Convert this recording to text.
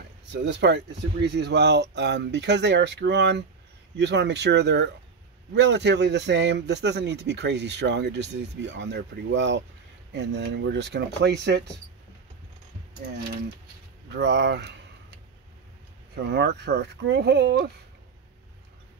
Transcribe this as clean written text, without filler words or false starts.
So this part is super easy as well. Because they are screw on, you just want to make sure they're relatively the same. This doesn't need to be crazy strong. It just needs to be on there pretty well. And then we're just going to place it and draw some marks for our screw holes.